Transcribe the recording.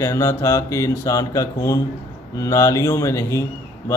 कहना था कि इंसान का खून नालियों में नहीं।